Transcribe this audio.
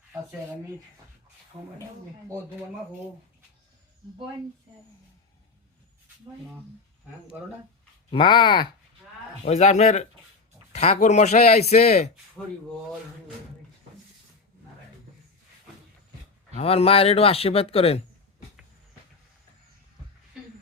আচ্ছা, আমি ও তোমার মা ও। হ্যাঁ, করো না। মা, ওই যে আপনার ঠাকুর মশাই আইছে। হরি বল, হরি বল, হরি। নারায়ণ। আমার মায়ের একটু আশীর্বাদ করেন।